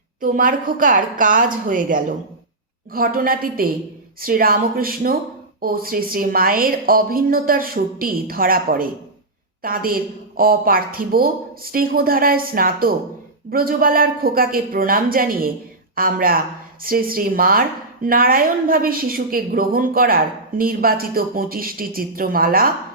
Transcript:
তোমার খোকার কাজ হয়ে গেল। ঘটনাটিতে শ্রীরামকৃষ্ণ ও শ্রী শ্রী মায়ের অভিন্নতার সুরটি ধরা পড়ে। তাঁদের অপার্থিব স্নেহধারায় স্নাত ব্রজবালার খোকাকে প্রণাম জানিয়ে আমরা শ্রী শ্রী মার নারায়ণভাবে শিশুকে গ্রহণ করার নির্বাচিত 25টি চিত্রমালা।